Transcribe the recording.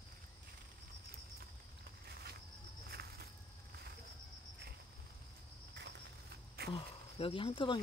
여기 향토방.